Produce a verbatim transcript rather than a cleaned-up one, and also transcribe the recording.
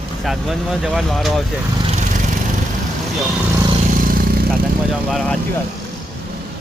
સાધનમાં જવાનો વારો આવશે. શું કહેવું? સાધનમાં જવાનો વારો, સાચી વાત.